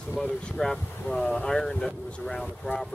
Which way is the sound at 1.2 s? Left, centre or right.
Centre.